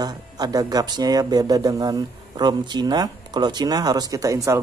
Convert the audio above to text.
Ada GApps-nya ya, beda dengan ROM Cina. Kalau Cina harus kita install.